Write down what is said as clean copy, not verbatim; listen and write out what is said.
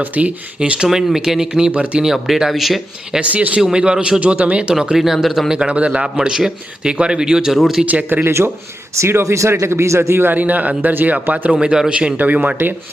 તરફથી ઇન્સ્ટ્રુમેન્ટ મિકેનિકની ભરતીની અપડેટ આવી છે. એસસી, એસટી ઉમેદવારો છો જો તમે, તો નોકરીના અંદર તમને ઘણા બધા લાભ મળશે, તો એકવાર વિડીયો જરૂરથી ચેક કરી લેજો. સીડ ઓફિસર એટલે કે બીજ અધિકારીના અંદર જે અપાત્ર ઉમેદવારો છે ઇન્ટરવ્યૂ માટે.